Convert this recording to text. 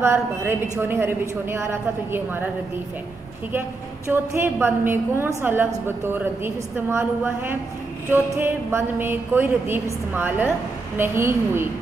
बार हरे बिछोने हरे बिछोने आ रहा था, तो ये हमारा रदीफ़ है। ठीक है, चौथे बंद में कौन सा लफ्ज़ बतौर रदीफ़ इस्तेमाल हुआ है? चौथे बंद में कोई रदीफ़ इस्तेमाल नहीं हुई।